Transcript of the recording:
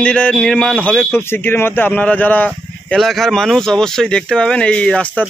মন্দিরের নির্মাণ হবে খুব শিগগিরের মধ্যে। আপনারা যারা এলাকার মানুষ অবশ্যই দেখতে পাবেন এই রাস্তা।